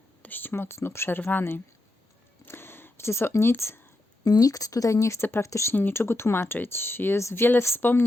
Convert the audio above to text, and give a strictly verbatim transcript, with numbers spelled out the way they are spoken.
Dość mocno przerwany. Wiecie co, nic, nikt tutaj nie chce praktycznie niczego tłumaczyć. Jest wiele wspomnień.